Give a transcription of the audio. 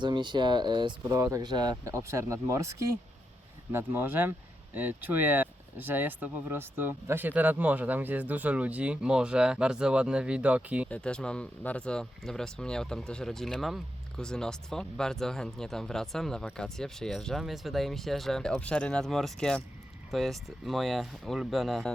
Bardzo mi się spodobał także obszar nadmorski, nad morzem. Czuję, że jest to po prostu właśnie te nadmorze, tam gdzie jest dużo ludzi, morze, bardzo ładne widoki. Też mam bardzo dobre wspomnienia, bo tam też rodzinę mam, kuzynostwo. Bardzo chętnie tam wracam na wakacje, przyjeżdżam, więc wydaje mi się, że obszary nadmorskie to jest moje ulubione.